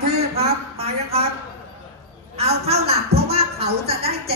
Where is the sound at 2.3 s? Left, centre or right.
Centre.